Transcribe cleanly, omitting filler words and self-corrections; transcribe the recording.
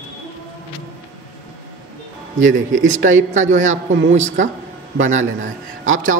ये देखिए इस टाइप का जो है आपको मुंह इसका बना लेना है। आप चाहो।